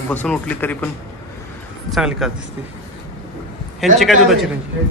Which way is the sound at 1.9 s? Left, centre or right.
Centre.